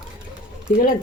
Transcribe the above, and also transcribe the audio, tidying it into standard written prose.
இதெல்லாம்.